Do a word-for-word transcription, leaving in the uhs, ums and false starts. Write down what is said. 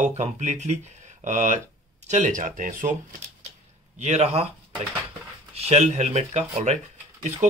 वो कंप्लीटली चले जाते हैं। सो, ये रहा like shell helmet का। ऑलराइट, इसको।